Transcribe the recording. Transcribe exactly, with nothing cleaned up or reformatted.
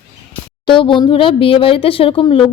তো বন্ধুরা, বিয়ে বাড়িতে সেরকম লোক।